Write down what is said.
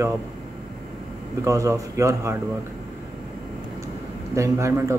Job because of your hard work. The environment of